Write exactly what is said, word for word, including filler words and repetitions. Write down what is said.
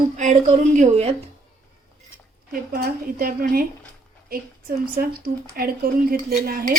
तूप ॲड करून घेऊयात. हे पहा, इथे आपण हे एक चमचा तूप ॲड करून घेतलेलं आहे.